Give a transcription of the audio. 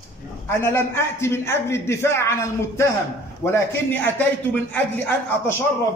أنا لم آتي من أجل الدفاع عن المتهم، ولكني أتيت من أجل أن أتشرف.